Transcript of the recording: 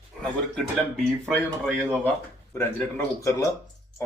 നമുക്കൊരു കിടിലം beef fry ഒന്ന് ട്രൈ ചെയ്ത് നോക്കാം. ഒരു 5 ലിറ്ററിന്റെ കുക്കറിൽ.